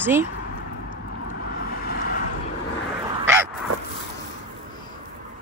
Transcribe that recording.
See?